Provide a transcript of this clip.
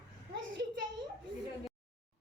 మళ్ళీ చెయ్యి.